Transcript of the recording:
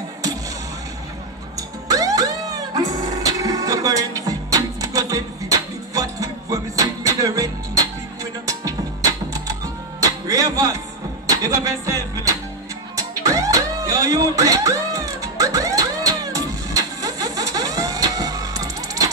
Cryptocurrency, bricks we go send fi. Big fat whip when me swing me the red key. Big winner. Ravers, big up yourself, you know. Yo, you take.